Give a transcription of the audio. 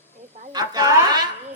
அக்கா.